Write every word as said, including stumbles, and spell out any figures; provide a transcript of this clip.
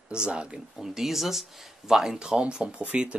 Sagen. Und dieses war ein Traum vom Propheten.